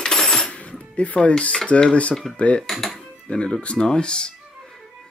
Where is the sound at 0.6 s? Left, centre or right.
Left.